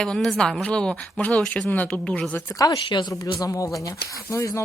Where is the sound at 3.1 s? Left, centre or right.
Left.